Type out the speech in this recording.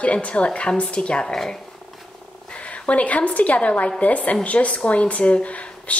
Until it comes together. When it comes together like this, I'm just going to